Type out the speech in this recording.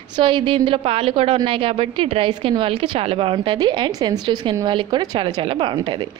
So ఇది ఇందులో పాలు కూడా ఉన్నాయి కాబట్టి డ్రై స్కిన్ వాళ్ళకి చాలా బాగుంటుంది and sensitive skin వాళ్ళకి కూడా చాలా చాలా బాగుంటుంది.